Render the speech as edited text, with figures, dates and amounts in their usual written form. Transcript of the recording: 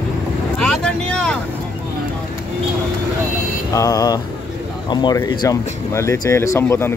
आदरणीय अमर इजमले चाहिँ यसले सम्बोधन।